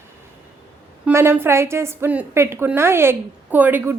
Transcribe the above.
మనం ఫ్రై చేసి పెట్టుకున్న ఎగ్ కోడిగుడ్డు.